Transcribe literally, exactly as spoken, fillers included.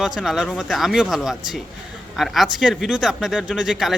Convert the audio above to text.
আছেন। আল্লাহর রহমতে আমিও ভালো আছি। আর আজকের ভিডিওতে আপনাদের জন্য যে কালেকশন।